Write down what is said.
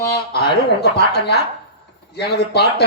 அது உங்க பாட்டங்க? எனது பாட்ட.